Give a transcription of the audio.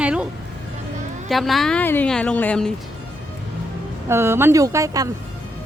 งลูก จำได้นี่ไงโรงแรมนี่ เออ มันอยู่ใกล้กัน